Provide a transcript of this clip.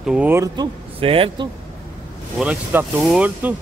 Torto, certo? O volante tá torto.